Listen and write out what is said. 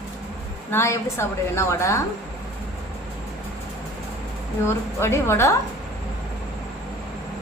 நான் எப்படி சாப்பிடுவேன்னா வடை, இது ஒரு வடி வடை.